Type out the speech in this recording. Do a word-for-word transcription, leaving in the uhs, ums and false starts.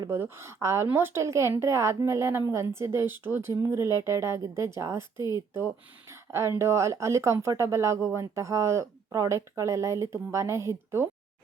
ಹೇಳ್ಬೋದು. ಆಲ್ಮೋಸ್ಟ್ ಇಲ್ಲಿಗೆ ಎಂಟ್ರಿ ಆದಮೇಲೆ ನಮ್ಗೆ ಅನಿಸಿದ್ದೆ ಇಷ್ಟು ಜಿಮ್ಗೆ ರಿಲೇಟೆಡ್ ಆಗಿದ್ದೆ ಜಾಸ್ತಿ ಇತ್ತು. ಆ್ಯಂಡ್ ಅಲ್ಲಿ ಅಲ್ಲಿ ಕಂಫರ್ಟಬಲ್ ಆಗುವಂತಹ ಪ್ರಾಡಕ್ಟ್ಗಳೆಲ್ಲ ಇಲ್ಲಿ ತುಂಬಾ ಇತ್ತು.